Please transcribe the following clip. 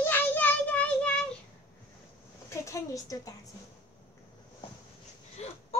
Pretend you're still dancing.